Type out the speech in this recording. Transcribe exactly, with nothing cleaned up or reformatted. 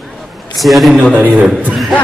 See, I didn't know that either.